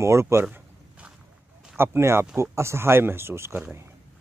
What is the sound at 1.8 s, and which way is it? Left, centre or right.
Speech, right.